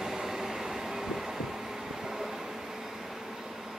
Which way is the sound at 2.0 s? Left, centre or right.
Centre.